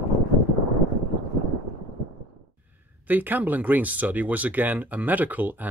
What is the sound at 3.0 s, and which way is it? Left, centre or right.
Speech, right.